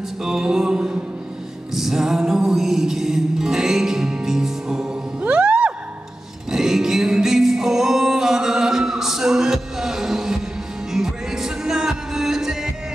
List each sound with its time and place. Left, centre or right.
0.2 s music: centre
5.2 s music: right
6.5 s music: centre